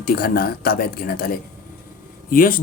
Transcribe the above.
तिघांना ताब्यात घेण्यात आले. यश.